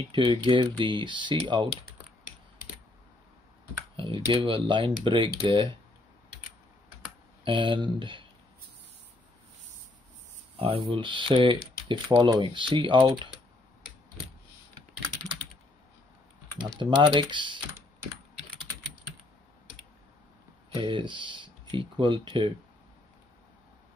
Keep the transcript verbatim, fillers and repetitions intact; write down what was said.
To give the cout. I'll give a line break there, and I will say the following: cout mathematics is equal to.